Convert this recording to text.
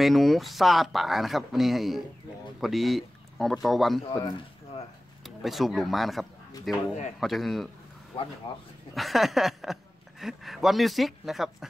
มนูซ่าป๋านะครับ วันนี้ให้ พอดี อบต. วันเปิ้นไปสูบหลุมมานะครับ เดี๋ยวเฮาจะหื้อ วันเหรอ วันมิวสิกนะครับ